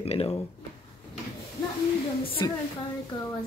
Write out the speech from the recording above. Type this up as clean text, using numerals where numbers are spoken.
Me know. Not me though. I run for little.